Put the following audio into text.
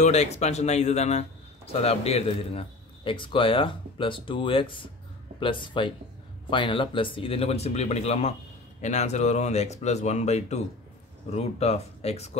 இதோட எக்ஸ்பேன்ஷன் தான் இது தானே. ஸோ அதை அப்படியே எடுத்து வச்சிருங்க. X square plus 2x plus 5 ஃபைனலாக ப்ளஸ். இது இன்னும் கொஞ்சம் சிம்பிளி பண்ணிக்கலாமா? என்ன ஆன்சர் வரும்? இந்த x plus 1 by 2 root of x.